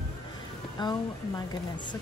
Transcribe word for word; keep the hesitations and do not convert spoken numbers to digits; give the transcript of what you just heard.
Oh my goodness, look.